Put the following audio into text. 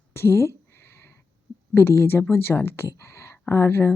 খেয়ে বেরিয়ে যাব জলকে। আর।